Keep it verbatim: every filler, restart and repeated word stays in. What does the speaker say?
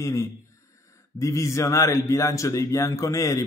Di visionare il bilancio dei bianconeri.